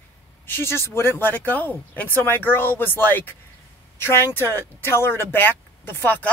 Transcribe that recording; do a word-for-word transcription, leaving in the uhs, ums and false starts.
She just wouldn't let it go. And so my girl was like trying to tell her to back the fuck up.